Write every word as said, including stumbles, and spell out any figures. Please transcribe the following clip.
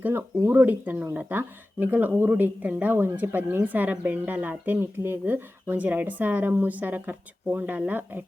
ನಿಕಲ್ನ ಊರುಡು ಇತ್ತುಂಡ ಉಂಡತ, ನಿಕಲ್ನ ಊರುಡು ಇತ್ತುಂಡ ಒಂಜಿ ಪದಿನೈನ್ ಸಾರ ಬೆಂಡಲಾತೆ ನಿಕ್ಲೆಗ್ ಒಂಜಿ ರಡ್ಡ್ ಸಾರ ಮೂಜಿ ಸಾರ ಖರ್ಚು ಪೋಂಡಲ.